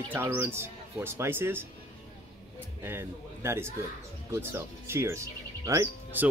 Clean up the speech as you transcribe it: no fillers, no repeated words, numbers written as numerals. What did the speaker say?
Tolerance for spices, and that is good. Good stuff. Cheers. Right? So.